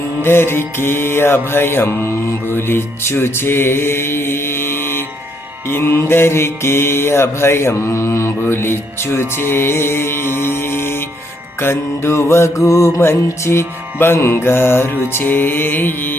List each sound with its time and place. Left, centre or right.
0.2 s music: left